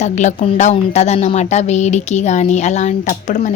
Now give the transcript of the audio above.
తగలకుండా ఉంటుందన్నమాట వేడికి కానీ. అలాంటప్పుడు మనకి.